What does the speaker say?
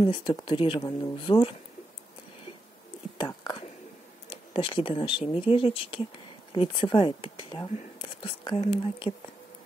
Структурированный узор. Итак, дошли до нашей мережечки. Лицевая петля, спускаем накид.